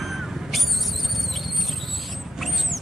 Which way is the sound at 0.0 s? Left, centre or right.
Centre.